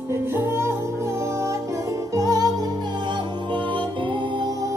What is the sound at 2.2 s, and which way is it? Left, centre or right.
Music, right.